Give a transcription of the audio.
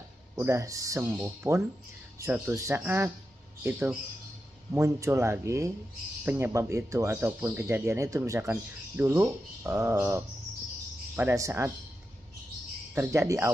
Udah sembuh pun suatu saat itu muncul lagi penyebab itu ataupun kejadian itu. Misalkan dulu pada saat terjadi.